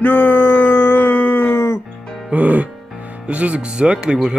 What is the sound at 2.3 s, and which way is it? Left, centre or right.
Music, right.